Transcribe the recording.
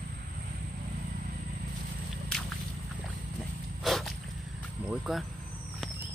Này, muỗi quá.